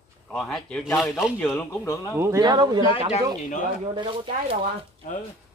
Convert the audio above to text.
Còn hả chịu chơi đốn dừa luôn cũng được đó. Ừ, thì đó đốn dừa cầm xuống. Gì nữa. Dừa đây đâu có trái đâu à. Ừ.